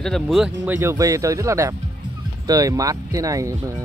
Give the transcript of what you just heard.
Rất là mưa nhưng bây giờ về trời rất là đẹp, trời mát thế này.